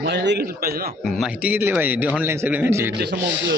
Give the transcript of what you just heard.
माहिती घेतली पाहिजे ना. माहिती घेतली पाहिजे. ऑनलाईन सगळे माहिती घेतली. समोर.